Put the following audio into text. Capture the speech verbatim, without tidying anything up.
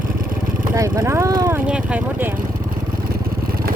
ได้บ่เนาะแย่ไข่มดแดง